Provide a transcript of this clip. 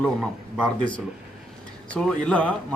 ఉన్నాం భారతదేశంలో. సో ఇలా.